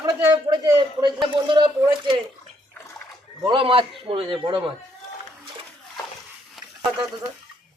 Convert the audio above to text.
পড়েছে পড়েছে পড়েছে বন্ধুরা, পড়েছে, বড় মাছ পড়েছে, বড় মাছ।